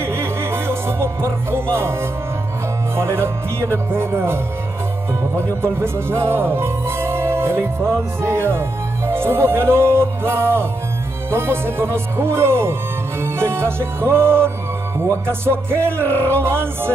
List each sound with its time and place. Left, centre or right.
0.0 s music: right
3.0 s speech: right
16.0 s music: left
16.3 s speech: right